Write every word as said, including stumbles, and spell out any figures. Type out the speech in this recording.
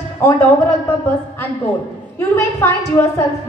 On the overall purpose and goal. You may find yourself.